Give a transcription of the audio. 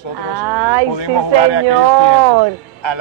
Ay, sí, señor.